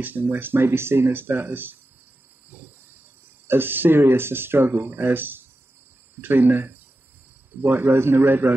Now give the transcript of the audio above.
East and West may be seen as about as serious a struggle as between the White Rose and the Red Rose.